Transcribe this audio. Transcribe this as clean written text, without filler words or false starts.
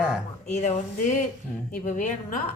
இதை வந்து இப்போ வேணும்னா.